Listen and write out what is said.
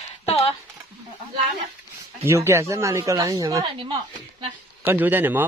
Yug kiag xwb mas li koj los. Koj ntsuv thiab niam mov.